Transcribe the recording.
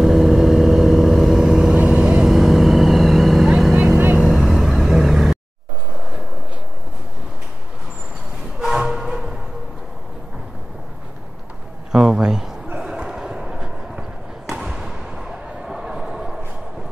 ओ भाई।